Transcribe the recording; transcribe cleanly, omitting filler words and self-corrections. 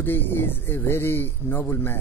Modi is a very noble man.